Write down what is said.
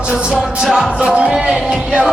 Сонця затміння.